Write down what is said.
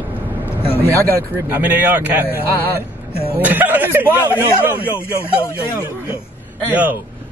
I mean, I got a Caribbean. I mean, they are catfish. Yo, yo, yo, yo, yo, yo, yo, yo. Yo.